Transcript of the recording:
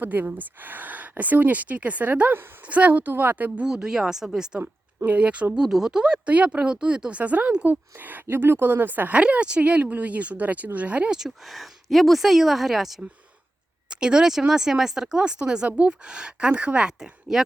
подивимось. А сьогодні ще тільки середа. Все готувати буду я особисто. Якщо буду готувати, то я приготую то все зранку. Люблю, коли не все гаряче. Я люблю їжу, до речі, дуже гарячу. Я б усе їла гарячим. І, до речі, в нас є майстер-клас, хто не забув, канхвети. Як